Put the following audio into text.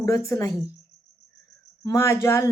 एवढंच नाही, माझ्या.